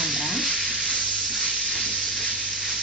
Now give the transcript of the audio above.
பண்ணுறேன்.